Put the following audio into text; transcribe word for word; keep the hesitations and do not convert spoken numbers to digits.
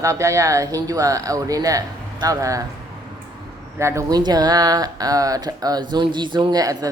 တော့ပြရဟင်းကျူဟိုရင်းနဲ့တောက်ထားတာဒါတဝင်းချံကအာဇွန်ကြီးဇွန်ငယ်အ